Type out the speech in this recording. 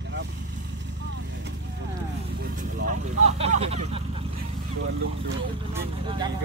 นะครับ ฉลองเลย โดนลุงดู